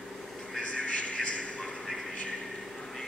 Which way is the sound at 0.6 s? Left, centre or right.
Left.